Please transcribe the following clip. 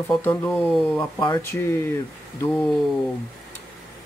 Faltando a parte do.